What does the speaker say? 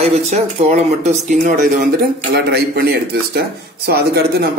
வச்ச தோலை மட்டும் ஸ்கின்னோட இதை வந்துட்டு நல்லா ட்ரை பண்ணி எடுத்து வச்சிட்டேன். ஸோ அதுக்கடுத்து நான்